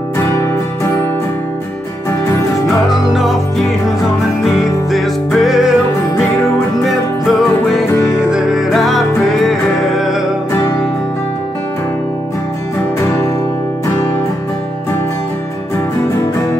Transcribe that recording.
There's not enough years underneath this belt for me to admit the way that I felt.